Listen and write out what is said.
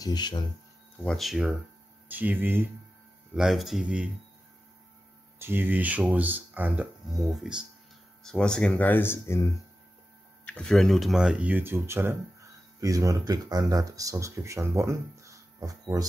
To watch your TV, live TV, TV shows and movies. So once again, guys, if you're new to my YouTube channel, please remember to click on that subscription button. Of course,